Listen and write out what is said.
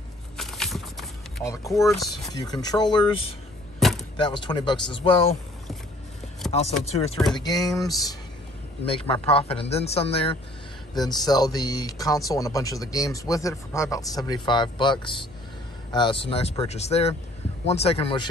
All the cords, a few controllers. That was 20 bucks as well. I'll sell 2 or 3 of the games, make my profit and then some there. Then sell the console and a bunch of the games with it for probably about 75 bucks. So nice purchase there. 1 second, I'm gonna